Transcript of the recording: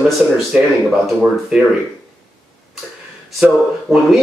Misunderstanding about the word theory. So when we